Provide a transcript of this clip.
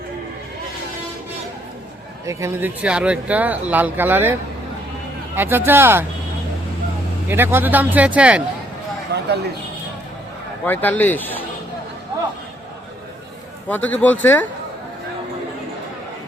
এখানে দেখছি আরো একটা লাল কালারের। আচ্ছা আচ্ছা, এটা কত দাম চেয়েছেন? 45। কত কি বলছে?